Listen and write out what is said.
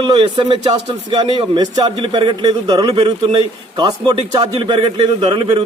SMH hostels కానీ mess ఛార్జీలు పెరగట్లేదు, ధరలు పెరుగుతున్నాయి. కాస్మోటిక్ ఛార్జీలు పెరగట్లేదు, ధరలు పెరుగుతున్నాయి.